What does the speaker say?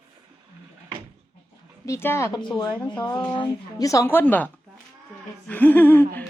ดีจ้าคนสวยทั้งสอง อยู่สองคนบ่